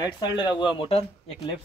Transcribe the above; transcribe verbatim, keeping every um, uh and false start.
Right side लगा हुआ motor, एक लेफ्ट।